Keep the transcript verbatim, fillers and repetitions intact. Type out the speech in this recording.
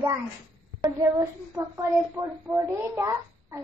Ponemos un poco de purpurina.